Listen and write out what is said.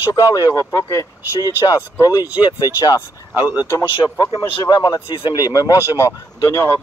Шукали його, поки ще є час, коли є цей час. Тому що поки ми живемо на цій землі, ми можемо до нього.